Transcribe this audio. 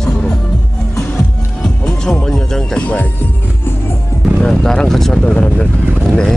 집으로. 엄청 먼 여정이 될 거야 이게. 야, 나랑 같이 왔던 사람들 많네.